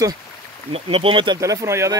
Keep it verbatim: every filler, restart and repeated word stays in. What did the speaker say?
No, no puedo meter el teléfono allá adentro.